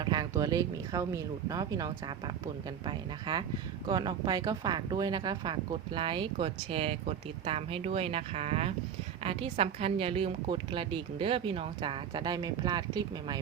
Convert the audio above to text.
ทางตัวเลขมีเข้ามีหลุดเนาะพี่น้องจ๋าปะปนกันไปนะคะ ก่อนออกไปก็ฝากด้วยนะคะ ฝากกดไลค์กดแชร์ กดติดตามให้ด้วยนะคะ ที่สำคัญอย่าลืมกดกระดิ่งเด้อพี่น้องจ๋าจะได้ไม่พลาดคลิปใหม่ๆ